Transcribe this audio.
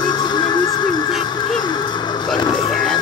Many swings at the king. But they have.